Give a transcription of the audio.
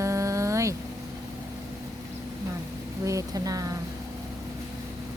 ย นั่นเวทนา